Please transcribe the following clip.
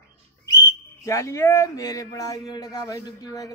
चलिए मेरे बड़ा लड़का भाई डिप्टी।